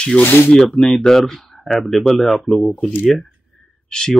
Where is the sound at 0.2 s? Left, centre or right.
Left.